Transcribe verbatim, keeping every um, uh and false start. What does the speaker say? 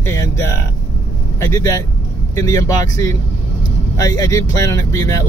And uh, I did that in the unboxing. I, I didn't plan on it being that